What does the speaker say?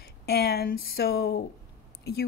And so you